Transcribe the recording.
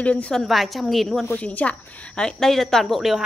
Liên Xuân vài trăm nghìn luôn cô chú anh chị ạ. Đấy, đây là toàn bộ đều.